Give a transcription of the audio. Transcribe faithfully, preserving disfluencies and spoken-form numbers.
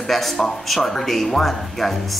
Best option for day one, guys.